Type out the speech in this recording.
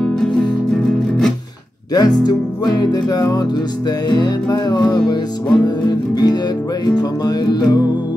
That's the way that I want to stay, and I always wanna be that way for my love.